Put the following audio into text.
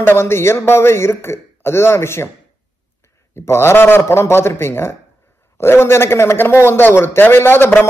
வந்து இயல்பாகவே இருக்கு. அதுதான் விஷயம். இப்போ RRR படம் பார்த்துருப்பீங்க. அதே வந்து எனக்கு என்னமோ வந்து ஒரு தேவையில்லாத பிரம்மாண்டம்.